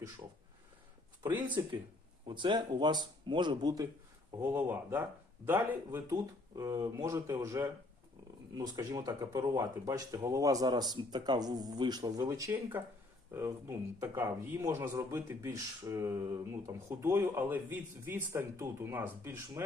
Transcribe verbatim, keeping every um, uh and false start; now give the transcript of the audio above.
Пішов. В принципі, оце у вас може бути голова. Да? Далі ви тут е, можете вже, ну, скажімо так, оперувати. Бачите, голова зараз така в- вийшла величенька, е, ну, така, її можна зробити більш е, ну, там, худою, але від, відстань тут у нас більш-менш.